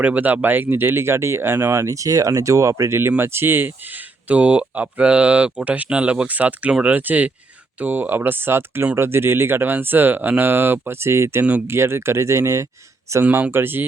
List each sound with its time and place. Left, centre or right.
0.0 s speech: right
3.2 s speech: right
4.3 s speech: right
13.1 s speech: right
13.5 s speech: right